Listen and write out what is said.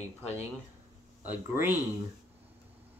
Putting a green.